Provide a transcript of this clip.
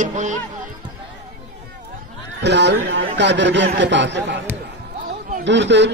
फिलहाल कादिर गेंद के पास, दूर से।